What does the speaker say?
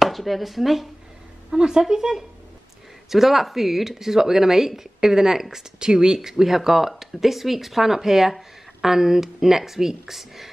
Veggie burgers for me. And that's everything. So with all that food, this is what we're going to make over the next 2 weeks. We have got this week's plan up here and next week's.